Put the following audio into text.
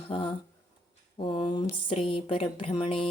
Om Shri പരബ്രഹ്മണേ.